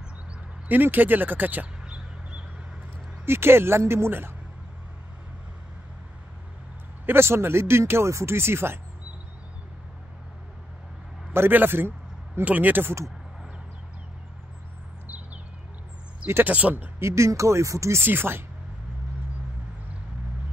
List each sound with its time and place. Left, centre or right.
0.7 s speech: right
3.3 s speech: right
7.1 s speech: right
11.3 s speech: right
16.4 s speech: right
17.0 s speech: right
18.0 s speech: right